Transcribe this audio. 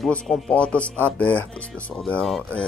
Duas comportas abertas, pessoal.